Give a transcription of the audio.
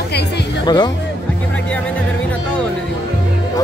¿Qué pasó? Aquí prácticamente termina todo, le digo.